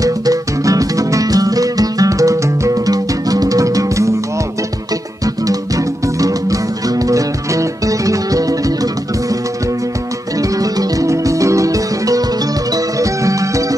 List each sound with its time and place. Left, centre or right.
0.0 s music: right
2.9 s music: right
5.2 s music: right
10.6 s music: right